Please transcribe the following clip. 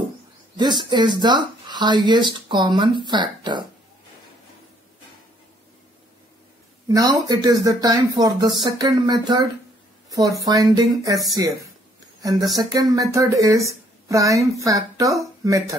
This is the highest common factor. Now it is the time for the second method for finding HCF. And the second method is prime factor method.